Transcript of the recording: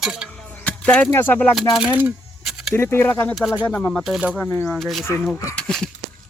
Kahit nga sa vlog namin, tinitira kami talaga na mamatay daw kami mga guys kasi hinukay.